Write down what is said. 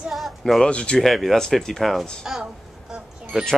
Up. No, those are too heavy. That's 50 pounds. Oh, yeah. But try.